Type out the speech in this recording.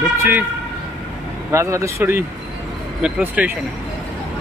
ঢুকছি রাজরাজেশ্বরী মেট্রো স্টেশনে।